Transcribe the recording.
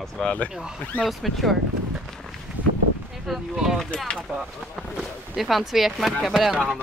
Most mature. Det är fan tvekmacka på den.